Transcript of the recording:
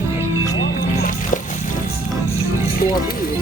ตัวพี่